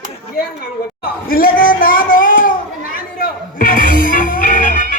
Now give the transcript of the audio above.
ಏನ್ ನಂಗೆ ಗೊತ್ತು? ಇಲ್ಲದೆ ನಾನು. ನಾನಿರೋ.